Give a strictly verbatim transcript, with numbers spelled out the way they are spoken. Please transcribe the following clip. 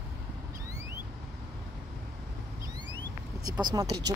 Иди посмотри, что.